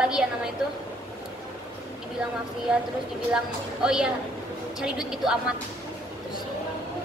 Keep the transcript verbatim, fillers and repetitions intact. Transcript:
Lagi ya nama itu dibilang mafia, terus dibilang oh iya cari duit gitu amat. Itu sih.